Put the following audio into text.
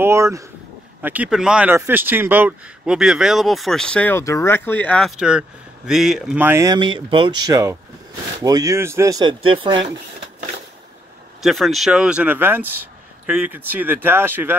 Board. Now keep in mind, our FishTeam boat will be available for sale directly after the Miami Boat Show. We'll use this at different shows and events. Here you can see the dash. We've